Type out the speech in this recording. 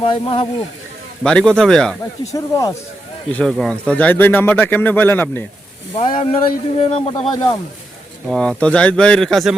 ভাই মাহবুব। বাড়ি কোথা ভাইয়া? ভাই কিশোরগঞ্জ। কিশোরগঞ্জ। তো জাহিদ ভাই নাম্বারটা কেমনে পাইলেন আপনি? ভাই আপনারা ইউটিউবে নাম্বারটা পাইলাম। ও, তো জাহিদ ভাইয়ের কাছে।